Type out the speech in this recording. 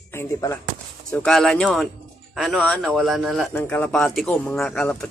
Ay, hindi pala. So, kala nyo, ano nawala na lahat ng kalapati ko, mga kalapati.